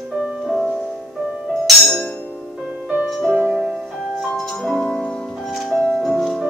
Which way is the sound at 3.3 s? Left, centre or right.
Right.